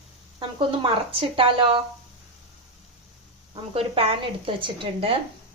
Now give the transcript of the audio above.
നമുക്കൊന്ന് മറിച്ചിട്ടാലോ? നമുക്കൊരു പാൻ എടുത്ത് വെച്ചിട്ടുണ്ട്.